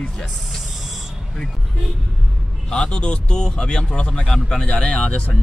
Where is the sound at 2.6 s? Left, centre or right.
Centre.